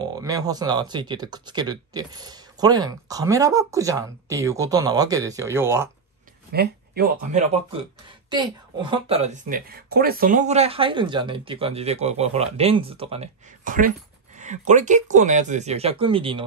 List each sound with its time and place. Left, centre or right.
0.0 s speech: centre
6.5 s speech: right
8.9 s speech: centre